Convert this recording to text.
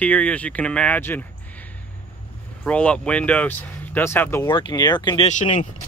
Interior, as you can imagine, roll up windows. Does have the working air conditioning.